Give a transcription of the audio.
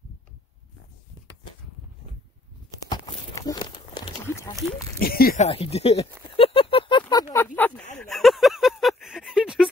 Did he tag you? Yeah, he did. Oh my god, maybe he's mad at us. He just